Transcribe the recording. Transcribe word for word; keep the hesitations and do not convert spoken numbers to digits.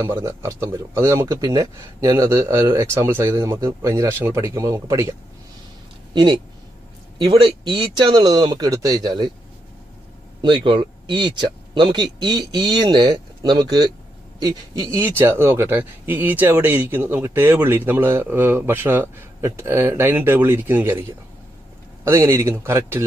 പറയുന്ന അർത്ഥം വരും. അത് നമുക്ക് പിന്നെ ഞാൻ അത് എക്സാമ്പിൾ സഹിതം നമുക്ക് വ്യഞ്ജനാക്ഷരങ്ങൾ പഠിക്കുമ്പോൾ നമുക്ക് പഠിക്കാം. ഇനി ഇവിടെ ഈച്ച എന്നുള്ളത് നമുക്ക് എടുത്തു കഴിഞ്ഞാൽ നോക്കിക്കോളൂ, ഈച്ച നമുക്ക് ഈ ഈനെ നമുക്ക് ഈ ഈച്ച നോക്കട്ടെ, ഈ ഈച്ച എവിടെ ഇരിക്കുന്നു? നമുക്ക് ടേബിളിൽ, നമ്മൾ ഭക്ഷണ ഡൈനിങ് ടേബിളിൽ ഇരിക്കുന്നു വിചാരിക്കുക. അതെങ്ങനെ ഇരിക്കുന്നു? കറക്റ്റ്.